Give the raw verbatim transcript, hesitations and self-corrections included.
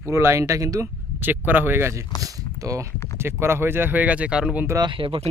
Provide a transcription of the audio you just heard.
পুরো লাইনটা কিন্তু চেক করা হয়ে গেছে। তো চেক করা হয়ে যায় হয়ে গেছে, কারণ বন্ধুরা এরপর কিন্তু।